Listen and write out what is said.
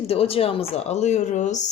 Şimdi ocağımıza alıyoruz.